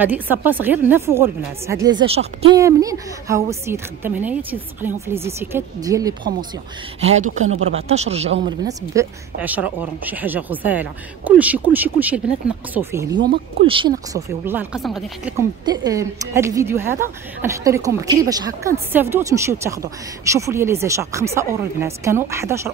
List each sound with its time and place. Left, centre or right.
0.0 s speech: centre